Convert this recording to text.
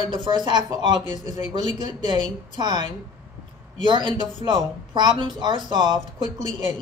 The first half of August is a really good day, time. You're in the flow. Problems are solved quickly and